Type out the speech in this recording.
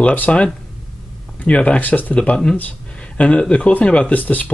Left side, you have access to the buttons. And the cool thing about this display